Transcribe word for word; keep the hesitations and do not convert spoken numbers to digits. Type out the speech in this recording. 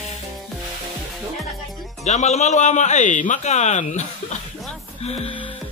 Jangan malu-malu ama, eh makan.